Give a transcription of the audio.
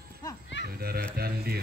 Saudara Dandir.